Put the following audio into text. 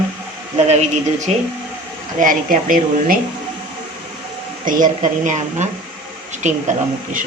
લગાવી દીધું છે. હવે આ રીતે આપણે રોલને તૈયાર કરીને આમાં સ્ટીમ કરવા મૂકીશું.